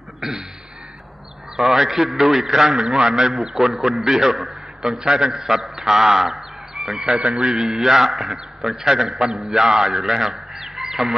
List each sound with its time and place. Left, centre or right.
0.2 s a sound: centre
1.6 s a man's voice: centre
7.2 s a man's voice: right
7.5 s a man's voice: centre